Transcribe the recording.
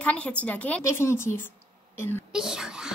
Kann ich jetzt wieder gehen? Definitiv. Ich